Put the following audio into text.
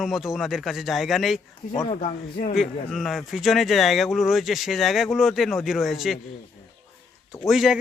মতো ওনাদের কাছে জায়গা নেই। পিছনে যে জায়গাগুলো রয়েছে সে জায়গাগুলোতে নদী রয়েছে। তো ওই জায়গা।